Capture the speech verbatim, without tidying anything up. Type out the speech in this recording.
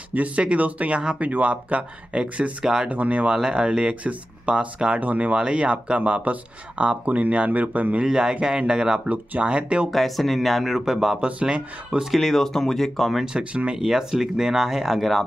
जिससे कि दोस्तों यहाँ पे जो आपका एक्सेस कार्ड होने वाला है, अर्ली एक्सेस पास कार्ड होने वाला है, ये आपका वापस आपको निन्यानवे रुपये मिल जाएगा। एंड अगर आप लोग चाहते हो कैसे निन्यानवे रुपये वापस लें, उसके लिए दोस्तों मुझे कमेंट सेक्शन में यस लिख देना है। अगर आप।